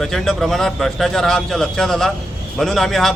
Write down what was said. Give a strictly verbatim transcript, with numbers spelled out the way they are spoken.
प्रचंड प्रमाणात भ्रष्टाचार हा आमच्या लक्षात आला, म्हणून आम्ही हा.